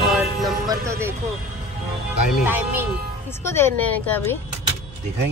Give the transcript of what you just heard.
और नंबर तो देखो. टाइमिंग. टाइमिंग किसको देने हैं का अभी? दिखाएंगे.